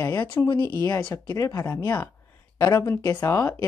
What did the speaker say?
충분히 이해하셨기를 바라며 여러분께서.